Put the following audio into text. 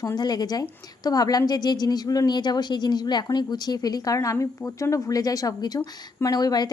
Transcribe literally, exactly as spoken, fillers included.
সন্ধ্যা লেগে যায়। তো ভাবলাম যে যে জিনিসগুলো নিয়ে যাব সেই জিনিসগুলো এখনই গুছিয়ে ফেলি, কারণ আমি প্রচণ্ড ভুলে যাই সব কিছু, মানে ওই বাড়িতে।